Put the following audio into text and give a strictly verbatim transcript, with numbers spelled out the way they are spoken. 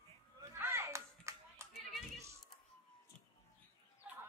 Nice. Get it, get it, get it.